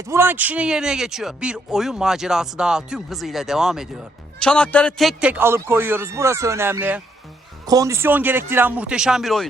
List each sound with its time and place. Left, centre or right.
0.0 s a man's voice: centre